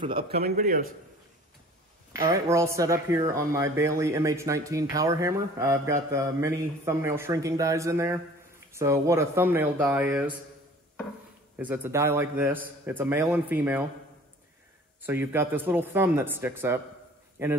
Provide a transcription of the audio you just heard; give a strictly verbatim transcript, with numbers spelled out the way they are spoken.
For the upcoming videos. All right, we're all set up here on my Baileigh M H nineteen Power Hammer. I've got the mini thumbnail shrinking dies in there. So what a thumbnail die is, is it's a die like this. It's a male and female. So you've got this little thumb that sticks up, and